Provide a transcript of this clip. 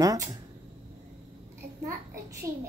Not? It's not a tree.